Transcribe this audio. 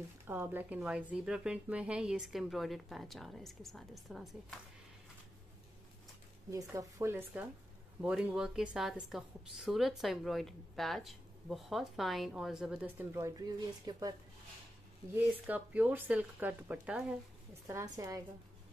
Black and white zebra print में है। ये इसका एम्ब्रॉयडर्ड पैच आ रहा है इसके साथ इस तरह से। ये इसका फुल इसका बोरिंग वर्क के साथ इसका खूबसूरत सा एम्ब्रॉयडर्ड पैच, बहुत फाइन और ज़बरदस्त एम्ब्रॉयडरी हुई है इसके ऊपर। ये इसका प्योर सिल्क का दुपट्टा है, इस तरह से आएगा।